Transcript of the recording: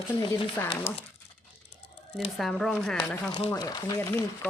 เพิ่นให้เด่น3เนาะ เด่น3รอง5นะคะของแอดมินก